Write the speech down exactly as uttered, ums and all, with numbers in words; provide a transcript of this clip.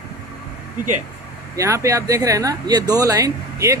ठीक है, यहाँ पे आप देख रहे हैं ना, ये दो लाइन, एक।